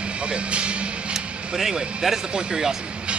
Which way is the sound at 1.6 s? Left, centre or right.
Centre.